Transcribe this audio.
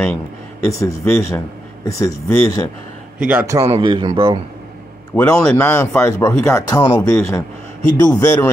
It's his vision. It's his vision. He got tunnel vision, bro. With only 9 fights, bro, he got tunnel vision. He do veteran.